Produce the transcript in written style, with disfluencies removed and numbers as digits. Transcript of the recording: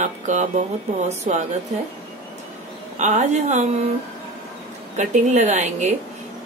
आपका बहुत बहुत स्वागत है। आज हम कटिंग लगाएंगे।